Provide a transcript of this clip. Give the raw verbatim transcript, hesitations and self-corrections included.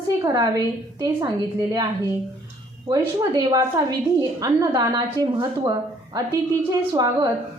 कसे करावे ते सांगितलेले आहे. वैश्वदेवाचा विधी, अन्नदानाचे महत्त्व, अतिथीचे स्वागत.